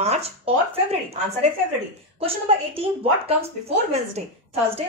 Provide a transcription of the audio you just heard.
मार्च और फरवरी। आंसर है February. Question number 18, what comes before Wednesday? Thursday.